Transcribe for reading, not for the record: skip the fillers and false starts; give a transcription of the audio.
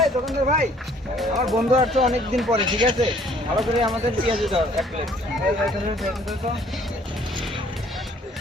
দোকানদার ভাই, আমার বন্ধু আসছে অনেকদিন পরে, ঠিক আছে? ভালো করে আমাদের পেঁয়াজি দাও এক প্লেট।